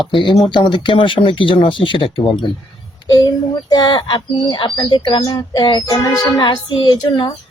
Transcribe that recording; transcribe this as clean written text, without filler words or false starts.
আপনি এই মুহূর্তে আমাদের ক্যামেরার সামনে কি জন্য আছেন সেটা একটু বলবেন। এই মুহূর্তে আপনি আপনাদের গ্রামে ক্যামেরার সামনে আসছি এই জন্য।